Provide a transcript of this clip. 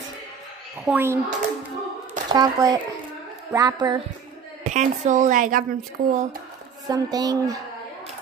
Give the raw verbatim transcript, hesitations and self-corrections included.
Coin, chocolate, wrapper, pencil that I got from school, something.